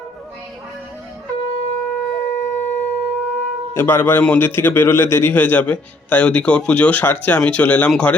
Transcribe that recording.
বারবারে মন্দির থেকে বেরোলে দেরি হয়ে যাবে, তাই ওদিকে ওর পুজোও সারছে, আমি চলে এলাম ঘরে।